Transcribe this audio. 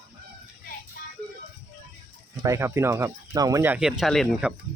ไปครับพี่น้องครับ น้องมันอยากเฮ็ด challenge ครับ